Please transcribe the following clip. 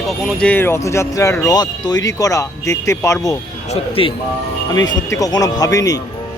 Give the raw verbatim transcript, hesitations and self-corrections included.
কখনো যে রথযাত্রার রথ তৈরি করা দেখতে পারবো, সত্যি আমি সত্যি কখনো ভাবিনি।